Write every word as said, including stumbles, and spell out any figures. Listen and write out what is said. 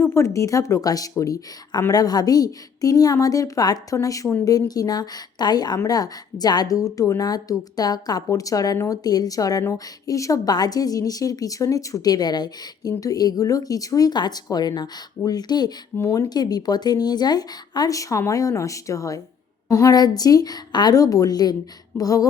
উপর দ্বিধা প্রকাশ করি। আমরা ভাবি তিনি আমাদের প্রার্থনা শুনবেন কি না, তাই আমরা জাদু টোনা, তুকতা, কাপড় চড়ানো, তেল চড়ানো এইসব বাজে জিনিসের পিছনে ছুটে বেড়াই, কিন্তু এগুলো কিছুই কাজ করে না, উল্টে মনকে বিপথে নিয়ে যায় আর সময়ও নষ্ট হয়। মহারাজজি আরও বললেন, ভগবান।